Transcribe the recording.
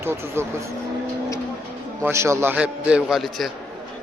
39. Maşallah hep dev kalite.